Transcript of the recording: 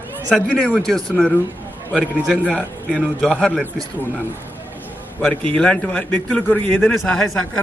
సద్వినియోగం చేస్తున్నారు. వారికి నిజంగా నేను జోహార్లు అర్పిస్తూ ఉన్నాను. వారికి ఇలాంటి వ్యక్తుల కొరకు ఏదైనా సహాయ సహకారం.